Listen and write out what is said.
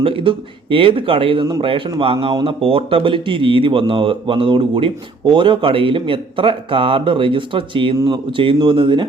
ഇത് ഏത് കടയിൽ നിന്നും റേഷൻ വാങ്ങാവുന്ന പോർട്ടബിലിറ്റി രീതി വന്നതോടുകൂടി ഓരോ കടയിലും എത്ര കാർഡ് രജിസ്റ്റർ ചെയ്യുന്നുവെന്നതിന്.